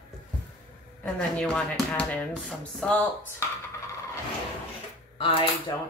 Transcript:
And then you want to add in some salt. I don't